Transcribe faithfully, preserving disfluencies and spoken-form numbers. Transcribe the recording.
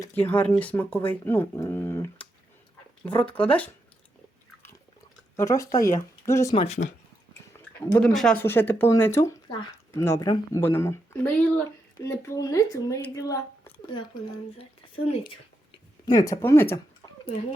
Такі гарні смаковий. Ну, м, в рот кладеш, розтає. Дуже смачно. Будемо зараз сушити полуницю? Так. Добре, будемо. Ми їла не полуницю, ми їла, як вона називається, суницю. Ні, це полуниця.